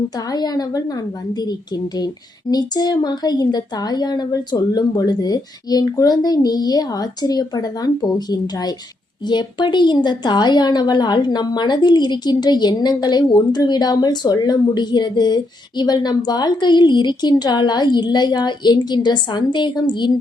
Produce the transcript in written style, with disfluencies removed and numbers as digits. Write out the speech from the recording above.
தாயானவள் நான் வந்திருக்கின்றேன். நிச்சயமாக இந்த தாயானவள் சொல்லும் பொழுது என் குழந்தை நீயே ஆச்சரியப்படதான் போகின்றாய். எப்படி இந்த தாயானவளால் நம் மனதில் இருக்கின்ற எண்ணங்களை ஒன்றுவிடாமல் சொல்ல முடிகிறது? இவள் நம் வாழ்க்கையில் இருக்கின்றாளா இல்லையா என்கின்ற சந்தேகம்.